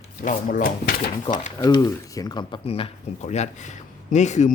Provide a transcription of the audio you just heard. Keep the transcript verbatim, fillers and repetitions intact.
เรามาลองเขียนก่อน เออ เขียนก่อนแป๊บนึงนะ ผมขออนุญาต นี่คือ